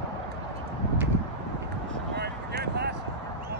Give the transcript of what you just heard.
All right, again, last.